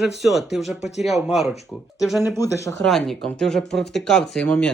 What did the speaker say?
Вже все, ти вже потеряв марочку. Ти вже не будеш охранником, ти вже провтикав цей момент.